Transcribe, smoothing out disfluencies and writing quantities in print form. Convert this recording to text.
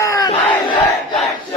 Direct action.